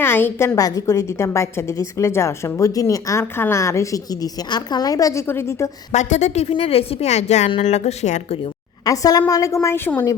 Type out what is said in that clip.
Icon বাজি করে দিতাম বাচ্চাদের স্কুলে যাওয়ার সময়, বুঝিনি? আর খালা আরে শিখিয়ে দিছে, আর খালাই বাজি করে দিত। বাচ্চাদের টিফিনের রেসিপি আজ আন্নার লগে শেয়ার করিও। আসসালামু আলাইকুম, I Sumoni.